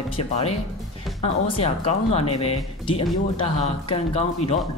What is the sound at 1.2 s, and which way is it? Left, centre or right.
Speech, centre.